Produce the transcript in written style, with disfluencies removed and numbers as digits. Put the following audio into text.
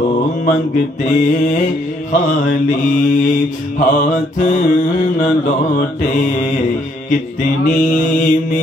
मंगते खाली हाथ न लौटे कितनी।